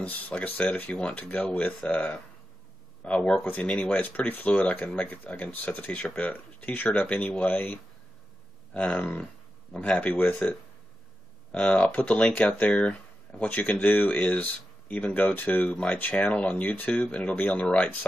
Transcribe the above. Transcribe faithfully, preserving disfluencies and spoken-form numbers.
Like I said, if you want to go with, uh, I'll work with you in any way. It's pretty fluid. I can make it. I can set the t-shirt up, t-shirt up any way. Um, I'm happy with it. Uh, I'll put the link out there. What you can do is even go to my channel on YouTube, and it'll be on the right side.